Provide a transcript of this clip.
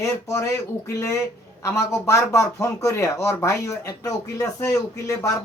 এরপরে উকিলে আমাকে বারবার ফোন করিয়া, ওর ভাই একটা উকিল আছে, উকিলে বারবার।